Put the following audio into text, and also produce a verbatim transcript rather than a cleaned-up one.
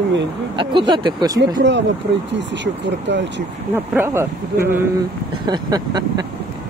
А куда ты хочешь? Направо пройтись еще квартальчик. Направо? Да. М.